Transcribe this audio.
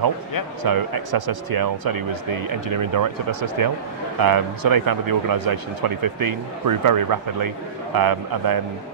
Holt. Yeah. So ex-SSTL, Tony was the engineering director of SSTL. So they founded the organisation in 2015, grew very rapidly, and then